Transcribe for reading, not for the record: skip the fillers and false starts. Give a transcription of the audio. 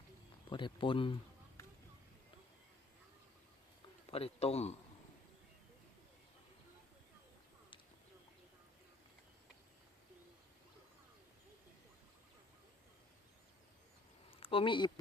พอได้ป่น พอได้ต้ม บ่มีอี